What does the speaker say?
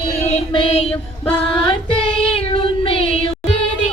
நேர்மையும் வார்த்தையில் உண்மையும்.